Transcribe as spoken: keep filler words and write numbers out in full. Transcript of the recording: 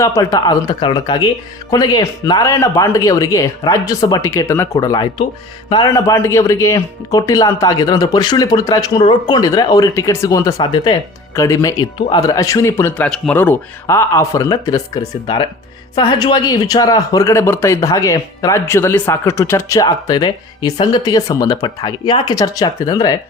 ಪಲ್ಟ ಆದಂಥ ಕಾರಣಕ್ಕಾಗಿ ಕೊನೆಗೆ ನಾರಾಯಣ ಬಾಂಡಗೆ ಅವರಿಗೆ ರಾಜ್ಯಸಭಾ ಟಿಕೆಟನ್ನು ಕೊಡಲಾಯಿತು. ನಾರಾಯಣ ಬಾಂಡಗೆ ಅವರಿಗೆ ಕೊಟ್ಟಿಲ್ಲ ಅಂತ ಆಗಿದ್ರೆ, ಅಂದರೆ ಅಶ್ವಿನಿ ಪುನೀತ್ ರಾಜ್ಕುಮಾರ್ ಅವರು ಒಪ್ಕೊಂಡಿದ್ರೆ ಅವರಿಗೆ ಟಿಕೆಟ್ ಸಿಗುವಂಥ ಸಾಧ್ಯತೆ ಕಡಿಮೆ ಇತ್ತು. ಆದರೆ ಅಶ್ವಿನಿ ಪುನೀತ್ ರಾಜ್ಕುಮಾರ್ ಅವರು ಆ ಆಫರನ್ನು ತಿರಸ್ಕರಿಸಿದ್ದಾರೆ. ಸಹಜವಾಗಿ ಈ ವಿಚಾರ ಹೊರಗಡೆ ಬರ್ತಾ ಇದ್ದ ಹಾಗೆ ರಾಜ್ಯದಲ್ಲಿ ಸಾಕಷ್ಟು ಚರ್ಚೆ ಆಗ್ತಾ ಇದೆ ಈ ಸಂಗತಿಗೆ ಸಂಬಂಧಪಟ್ಟ ಹಾಗೆ. ಯಾಕೆ ಚರ್ಚೆ ಆಗ್ತಿದೆ ಅಂದರೆ